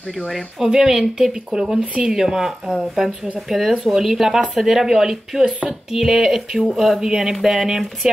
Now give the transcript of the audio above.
Superiore. Ovviamente, piccolo consiglio, ma penso lo sappiate da soli, la pasta dei ravioli più è sottile e più vi viene bene, sia.